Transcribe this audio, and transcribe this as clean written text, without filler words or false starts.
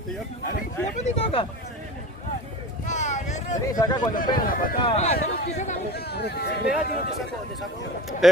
La patita acá. Tenés acá cuando pegan la patada. Pegate y no te sacó, te sacó.